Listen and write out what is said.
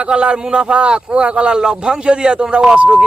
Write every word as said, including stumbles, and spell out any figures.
কলার মুনাফা, কোকা কলার লভ্যাংশ দিয়া তোমরা অস্ত্র।